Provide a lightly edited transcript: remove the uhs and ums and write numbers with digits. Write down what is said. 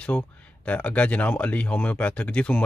سو تے اگے جناب علی ہومیوپیتھک، جس۔